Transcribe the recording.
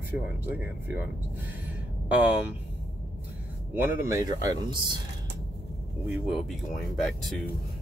A few items. I got a few items. One of the major items, we will be going back to.